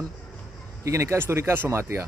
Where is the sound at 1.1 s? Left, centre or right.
Right.